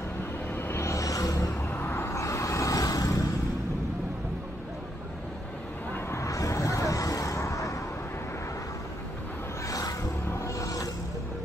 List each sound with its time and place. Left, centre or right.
0.6 s vehicle: left
1.7 s vehicle: left
2.1 s vehicle: left
6.2 s vehicle: left
9.7 s vehicle: left
10.4 s roaring cats: left